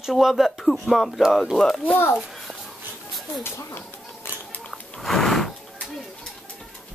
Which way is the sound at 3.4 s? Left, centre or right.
Left.